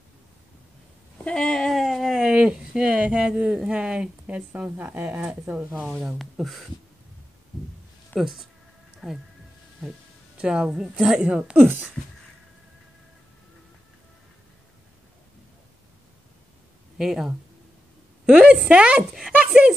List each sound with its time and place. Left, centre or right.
1.3 s a sound: centre
1.7 s a sound: centre
4.6 s speech: right
6.1 s speech: centre
8.1 s speech: centre
10.3 s speech: centre
11.5 s speech: right
17.0 s a woman's voice: centre